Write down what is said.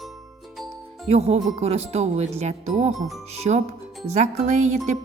Його використовують для того, щоб заклеїти.